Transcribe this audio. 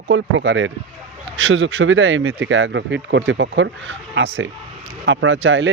সকল প্রকারের সুযোগ সুবিধা এই মৃত্তিকা অ্যাগ্রোফিড কর্তৃপক্ষর আছে। আপনারা চাইলে।